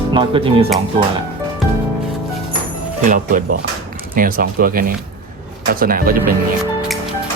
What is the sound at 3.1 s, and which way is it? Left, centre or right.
Speech, right.